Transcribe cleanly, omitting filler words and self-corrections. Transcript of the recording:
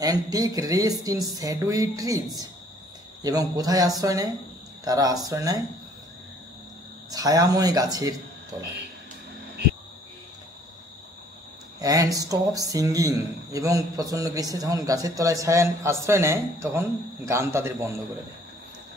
And take rest in shadowy trees, এবং কোথায় আশ্রয় নেয়? তারা আশ্রয় নেয় ছায়াময় গাছের তলায়। And stop singing, এবং প্রচণ্ড গ্রীষ্মে যখন গাছের তলায় ছায়া আশ্রয় নেয়, তখন গান তাদের বন্ধ করে দেয়।